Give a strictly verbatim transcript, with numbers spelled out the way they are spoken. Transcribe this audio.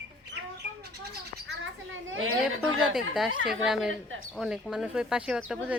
এই যে পূজা দেখতে আসছে গ্রামের অনেক মানুষ, ওই পাশেও একটা পূজা।